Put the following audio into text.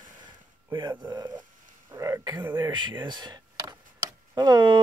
We have the raccoon. There she is. Hello.